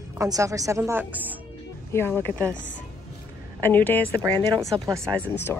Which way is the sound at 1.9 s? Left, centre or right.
Centre.